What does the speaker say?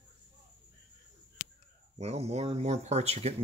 Well, more and more parts are getting